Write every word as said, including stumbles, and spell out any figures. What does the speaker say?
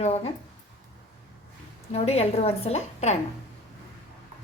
ಇವಾಗ ನೋಡಿ, ಎಲ್ಲರೂ ಒಂದ್ಸಲ ಟ್ರೈ ಮಾಡಿ.